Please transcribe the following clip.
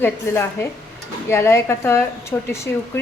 घेतलेला आहे. याला एक आता छोटीशी उकळी.